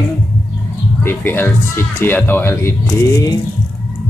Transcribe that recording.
TV LCD atau LED.